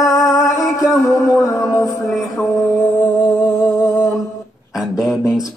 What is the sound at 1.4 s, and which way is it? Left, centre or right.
Music, left.